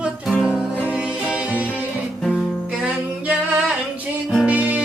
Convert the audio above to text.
วใจ แก่งแย่งชิงดี